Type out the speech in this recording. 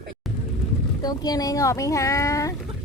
โตเกียวเนยกรอบไหมคะ